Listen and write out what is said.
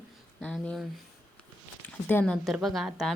आणि त्यानंतर बघा आता.